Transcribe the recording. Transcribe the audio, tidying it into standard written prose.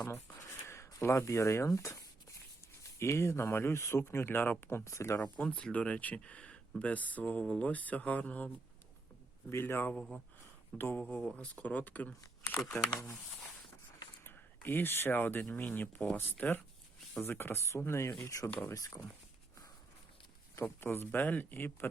Лабіринт. І намалюй сукню для Рапунцель. Рапунцель, до речі, без свого волосся гарного, білявого, довгого, а з коротким шатеновим. І ще один міні-постер з красунею і чудовиськом. Тобто з Бель і.